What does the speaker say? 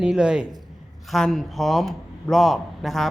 นี้เลย คันพร้อมรอกนะครับ